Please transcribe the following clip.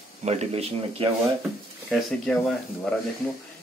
Multiplication में किया हुआ है। कैसे किया हुआ है दोबारा देख लो।